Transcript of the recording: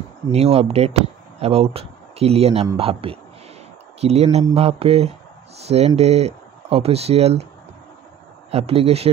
New update about Kylian Mbappe. Kylian Mbappe sent a official application.